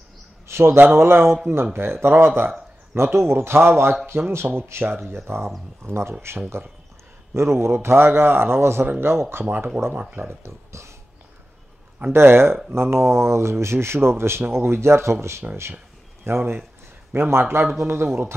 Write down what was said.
So దానివల్ల ఏమవుతుందంటే తర్వాత నతు వృథా వాక్యం సముచ్చార్యతాం అన్నారు శంకరులు. మీరు వృథాగా అనవసరంగా ఒక్క మాట కూడా మాట్లాడద్దు. అంటే నన్ను శిష్యుడు ప్రశ్న, ఒక విద్యార్థి ప్రశ్న వేశాడు, ఏమని, మేము మాట్లాడుతున్నది వృథా.